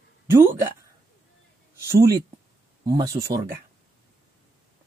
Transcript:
Juga sulit masuk surga.